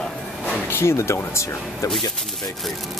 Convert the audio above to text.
And the key in the donuts here that we get from the bakery.